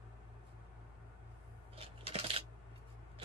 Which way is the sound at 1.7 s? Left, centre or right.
Centre.